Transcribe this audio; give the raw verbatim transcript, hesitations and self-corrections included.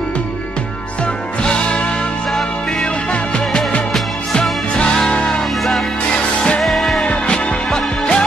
Sometimes I feel happy, sometimes I feel sad, but